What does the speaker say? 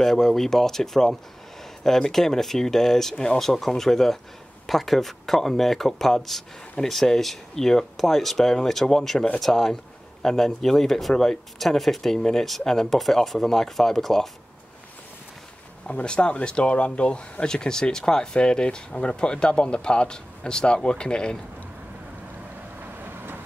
Where we bought it from. It came in a few days, and it also comes with a pack of cotton makeup pads, and it says you apply it sparingly to one trim at a time, and then you leave it for about 10 or 15 minutes and then buff it off with a microfiber cloth. I'm going to start with this door handle. As you can see, it's quite faded. I'm going to put a dab on the pad and start working it in.